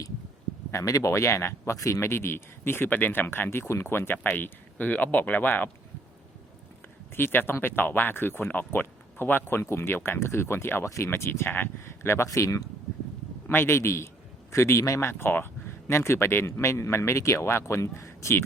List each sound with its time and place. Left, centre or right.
0.7 s speech: left
7.1 s speech: left
13.5 s speech: left
15.2 s speech: left